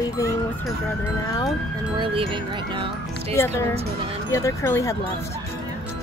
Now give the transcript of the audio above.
Leaving with her brother now. And we're leaving right now. Stay's coming to an end. The other curly head left.